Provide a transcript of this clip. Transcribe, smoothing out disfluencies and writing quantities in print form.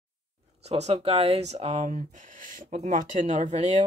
So what's up guys, welcome back to another video.